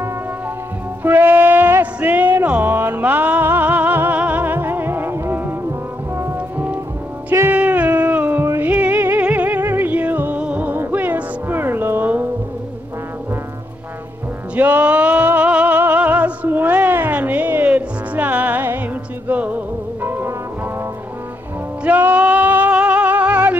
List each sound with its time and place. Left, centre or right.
1.0 s music: right
6.3 s music: right
14.5 s music: centre
21.8 s music: right